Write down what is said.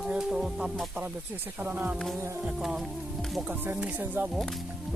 যেহেতু তাপমাত্রা বেশি, সে কারণে আমি এখন বকাসের নিচে যাব।